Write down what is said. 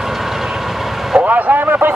Уважаемые.